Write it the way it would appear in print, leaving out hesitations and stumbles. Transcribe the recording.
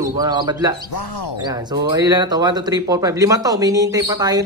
Mga kamadla. Wow! Ayan, so ilan na to? 1, 2, 3, 4, 5. 5 to, may hinihintay pa tayo.